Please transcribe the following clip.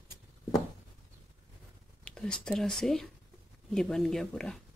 तो इस तरह से ये बन गया पूरा।